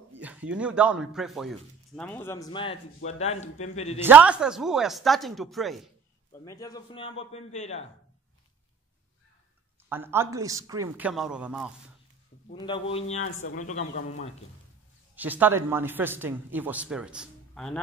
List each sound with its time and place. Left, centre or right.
0.2 s a man's voice: centre; by 4.0 s left
4.0 s a man's voice: centre; by 7.9 s left
9.8 s speech: centre
12.5 s a man's voice: centre
13.5 s speech: left
13.9 s a man's voice: left
15.1 s speech: centre